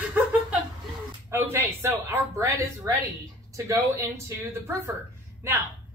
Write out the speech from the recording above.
Okay, so our bread is ready to go into the proofer. Now,